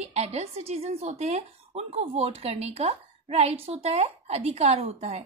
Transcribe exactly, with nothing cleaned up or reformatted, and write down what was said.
Adult citizens होते हैं उनको वोट करने का राइट्स होता है, अधिकार होता है।